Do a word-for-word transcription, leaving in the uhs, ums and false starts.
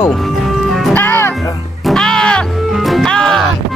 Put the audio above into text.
Ah! Ah! Ah!